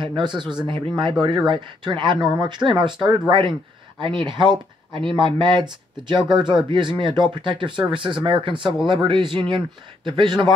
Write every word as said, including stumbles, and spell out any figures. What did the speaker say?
Hypnosis was inhibiting my ability to write to an abnormal extreme. I started writing, I need help, I need my meds, the jail guards are abusing me, Adult Protective Services, American Civil Liberties Union, Division of